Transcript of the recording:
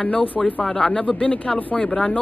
I know $45. I never been to California, but I know.